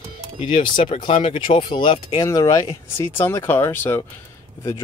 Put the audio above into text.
You do have separate climate control for the left and the right seats on the car, so if the